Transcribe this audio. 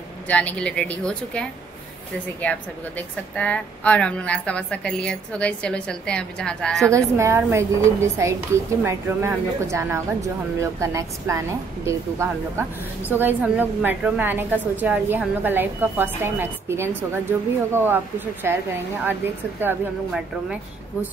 जाने के लिए रेडी हो चुके हैं, जैसे कि आप सभी को देख सकता है। और हम लोग नाश्ता वास्ता कर लिए। सो गाइस चलो चलते हैं अभी जहाँ जाना है। सो गाइस मैं और मेरी दीदी डिसाइड की कि मेट्रो में हम लोग को जाना होगा, जो हम लोग का नेक्स्ट प्लान है डे 2 का हम लोग का। सो गाइस हम लोग मेट्रो में आने का सोचे और ये हम लोग का लाइफ का first time experience होगा। जो भी होगा वो आपके साथ शेयर करेंगे। और देख सकते हो अभी हम लोग मेट्रो में घुस